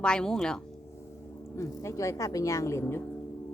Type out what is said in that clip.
บ่ายโมงแล้ว ยายจอยข้าไปย่างเล่นอยู่